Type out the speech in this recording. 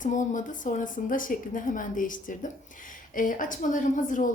Olmadı. Sonrasında şeklini hemen değiştirdim. Açmalarım hazır oldu.